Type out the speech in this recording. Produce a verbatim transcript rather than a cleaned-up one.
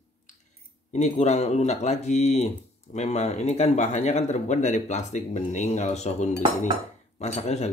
Ini kurang lunak lagi. Memang ini kan bahannya kan terbuat dari plastik bening kalau sohun begini. Masaknya sudah.